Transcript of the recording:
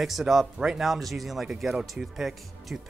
Mix it up. Right now I'm just using like a ghetto toothpick.